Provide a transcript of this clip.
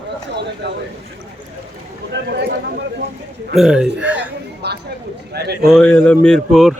এই ওই হলো মিরপুর।